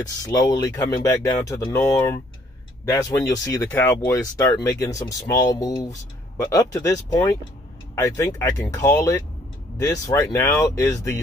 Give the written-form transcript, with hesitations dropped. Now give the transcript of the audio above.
It's slowly coming back down to the norm. That's when you'll see the Cowboys start making some small moves. But up to this point, I think I can call it. This right now is the